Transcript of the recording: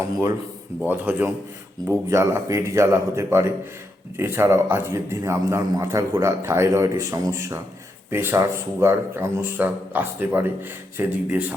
অম্বল, বদহজম, বুক জ্বালা, পেট জ্বালা হতে পারে। এছাড়াও আজকের দিনে আপনার মাথা ঘোরা, থাইরয়েডের সমস্যা, প্রেশার, সুগার সমস্যা আসতে পারে। সেদিক দিয়ে।